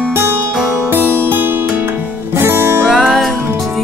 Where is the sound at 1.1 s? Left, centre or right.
Right.